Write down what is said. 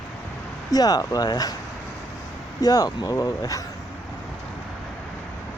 Yapma ya. Yapma baba ya.